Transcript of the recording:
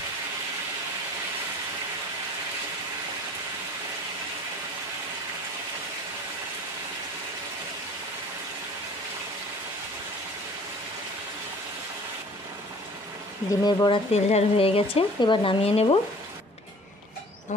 ডিমের বড়ার তেল ঝাল হয়ে গেছে, এবার নামিয়ে নেব।